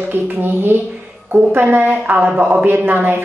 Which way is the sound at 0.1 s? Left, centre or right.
Right.